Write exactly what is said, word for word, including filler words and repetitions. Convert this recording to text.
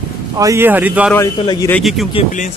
और ये हरिद्वार वाली तो लगी रहेगी क्योंकि ये प्लेन।